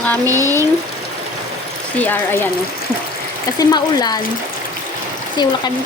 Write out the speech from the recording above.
Aming CR, ayan oh. Kasi maulan. Kasi wala kaming